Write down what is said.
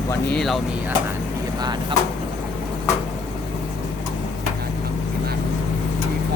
วันนี้เรามีอาหาร TMR นะครับ การทำ TMR ที่